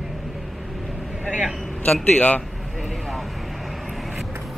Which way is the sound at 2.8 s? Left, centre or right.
Centre.